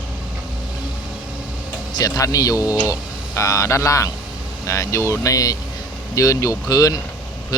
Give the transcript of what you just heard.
เสียดทัดนี่อยู่ ด้านล่างนะ ยืนอยู่พื้น